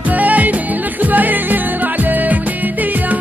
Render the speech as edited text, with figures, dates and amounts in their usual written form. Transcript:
بيني الخبير على وليدي.